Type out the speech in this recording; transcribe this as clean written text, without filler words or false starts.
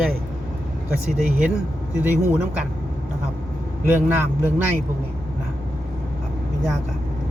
อยๆ ก็สิได้เห็นสิได้ฮู้นำกันนะครับ เรื่องน้ำเรื่องในพวกนี้นะครับวิญญากะ